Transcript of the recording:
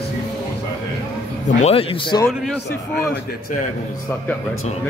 And what? You sold him your C4s? I like that tag on the Fucked up, right?